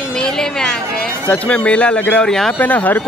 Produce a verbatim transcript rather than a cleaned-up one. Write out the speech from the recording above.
मेले में आ गए। सच में मेला लग रहा है। और यहाँ पे ना हर